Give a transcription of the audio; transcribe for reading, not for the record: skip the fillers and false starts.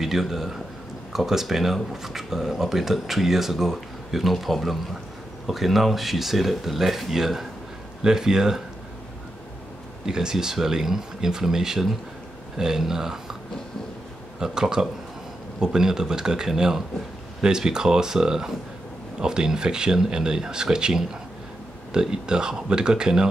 Video the Cocker Spaniel operated 3 years ago with no problem. Okay, now she said that the left ear, you can see swelling, inflammation, and a clog up opening of the vertical canal. That is because of the infection and the scratching. The vertical canal.